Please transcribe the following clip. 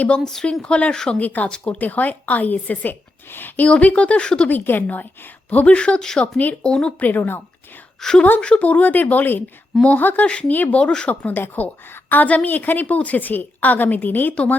এবং শৃঙ্খলার সঙ্গে কাজ করতে হয় আইএসএসে। এই অভিজ্ঞতা শুধু বিজ্ঞান নয়, ভবিষ্যৎ স্বপ্নের অনুপ্রেরণাও। শুভাংশু পড়ুয়াদের বলেন, মহাকাশ নিয়ে বড় স্বপ্ন দেখো। আজ আমি এখানে পৌঁছেছি, আগামী দিনে তোমাদের।